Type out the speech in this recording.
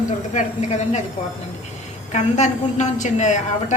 దురద పెడుతుంది కదండి, అది పోతుందండి. కంద అనుకుంటున్నాం చిన్న.